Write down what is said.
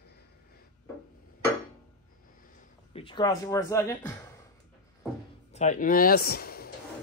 Reach across it for a second. Tighten this.